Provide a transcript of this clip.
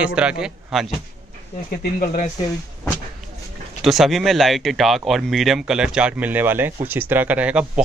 इस तरह के। हाँ जी, इसके 3 कलर हैं इसके भी। तो सभी में लाइट, डार्क और medium colour chart मिलने वाले हैं। कुछ इस तरह का रहेगा।